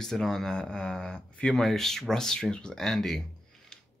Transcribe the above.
Used it on a few of my Rust streams with Andy.